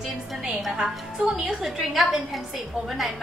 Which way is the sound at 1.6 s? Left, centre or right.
Centre.